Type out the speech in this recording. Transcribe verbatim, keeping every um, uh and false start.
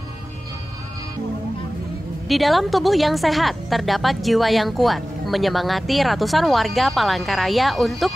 Di dalam tubuh yang sehat terdapat jiwa yang kuat, menyemangati ratusan warga Palangkaraya untuk